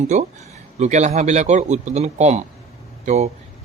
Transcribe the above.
কিন্তু লোকেল হাঁহবিলাকৰ উৎপাদন কম। তো।